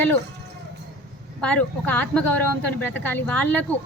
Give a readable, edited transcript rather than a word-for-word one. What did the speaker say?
వారు ఒక ఆత్మగౌరవంతో బ్రతకాలి. వాళ్లకు.